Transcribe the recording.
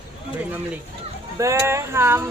Burnham Lake. Burnham.